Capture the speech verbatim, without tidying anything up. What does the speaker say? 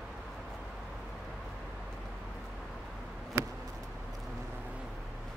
(no speech)